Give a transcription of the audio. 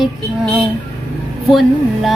ข่าวฝนหล